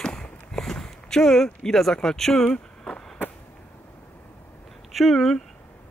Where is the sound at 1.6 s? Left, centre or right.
Centre.